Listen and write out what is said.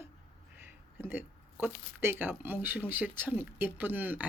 근데 꽃대가 몽실몽실 참 예쁜.